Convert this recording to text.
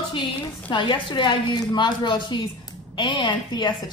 Cheese. Now yesterday I used mozzarella cheese and Fiesta.